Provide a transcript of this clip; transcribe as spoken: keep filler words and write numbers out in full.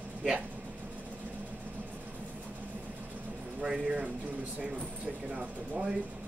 Yeah. And right here, I'm doing the same. I'm taking out the white.